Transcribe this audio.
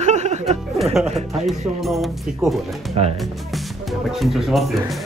最初のキックオフはね、はい、やっぱ緊張しますよ。